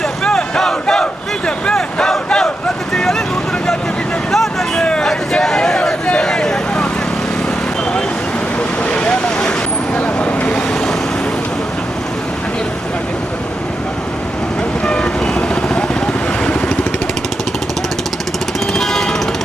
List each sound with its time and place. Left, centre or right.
0.3 s battle cry: centre
1.5 s a sound: centre
2.9 s vehicle: centre
4.3 s a sound: centre
8.8 s vehicle: centre
14.8 s vehicle: centre
18.7 s jackhammer: centre